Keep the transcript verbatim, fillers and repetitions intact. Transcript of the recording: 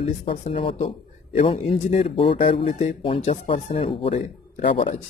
চল্লিশ পার্সেন্টের মতো এবং ইঞ্জিনের বড় টায়ারগুলিতে পঞ্চাশ পার্সেন্টের উপরে রাবার আছে।